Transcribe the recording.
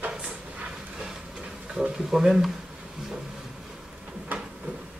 Kar tilkomin.